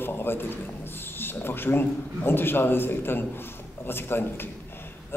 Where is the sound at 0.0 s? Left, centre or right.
Left.